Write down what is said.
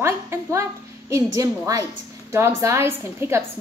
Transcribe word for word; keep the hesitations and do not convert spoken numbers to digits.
White and black in dim light. Dogs' eyes can pick up